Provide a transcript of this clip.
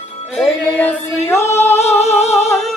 Öyle yazıyor.